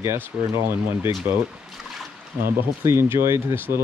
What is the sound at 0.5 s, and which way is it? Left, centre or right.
Speech, right.